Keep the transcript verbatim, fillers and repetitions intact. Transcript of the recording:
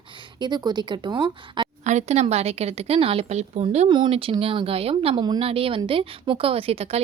இது கொதிக்கட்டும். அடுத்து நம்ம அரைக்கிறதுக்கு நாலு பல் பூண்டு, மூணு சின்ன வெங்காயம், நம்ம முன்னாடியே வந்து முக்கால்வாசி தக்காளி.